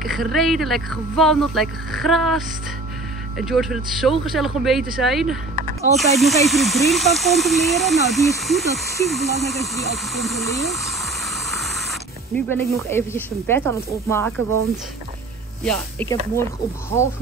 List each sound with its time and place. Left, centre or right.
0.0 s speech: centre
5.6 s snake: right
5.9 s speech: centre
12.4 s speech: centre
15.6 s speech: centre